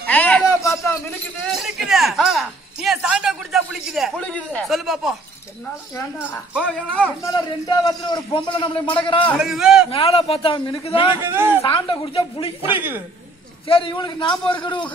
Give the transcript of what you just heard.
மேல பார்த்தா மினுக்குது. மினுக்குது. நீ சாண்டா குடிச்சா புளிக்குது. புளிக்குது. சொல்லு பாப்போம். என்னால வேண்டாம். என்னால ரெண்டா வாரத்துல ஒரு பொம்பளை நம்மளை மடக்குறா. மேல பார்த்தா மினுக்குதா, சாண்டை குடிச்சா புளிக்குது. சரி, இவளுக்கு நாம ஒரு.